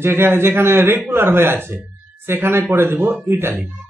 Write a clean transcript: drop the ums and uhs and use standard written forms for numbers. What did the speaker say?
যেখানে রেগুলার হয়ে আছে সেখানে করে দিব ইটালিক।